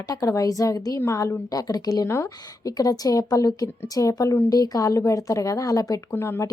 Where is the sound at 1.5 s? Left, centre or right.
Left.